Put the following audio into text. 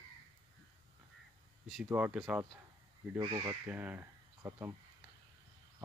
इसी दुआ के साथ वीडियो को करते हैं ख़त्म।